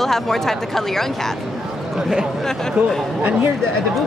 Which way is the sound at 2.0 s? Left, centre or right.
Centre.